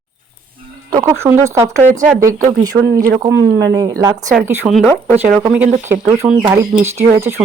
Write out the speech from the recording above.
তো খুব সুন্দর সফট হয়েছে আর দেখতেও ভীষণ যেরকম মানে লাগছে আর কি সুন্দর, তো সেরকমই কিন্তু খেতেও ভারী মিষ্টি হয়েছে।